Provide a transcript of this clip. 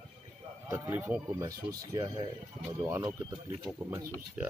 तकलीफ़ों को महसूस किया है, नौजवानों की तकलीफ़ों को महसूस किया।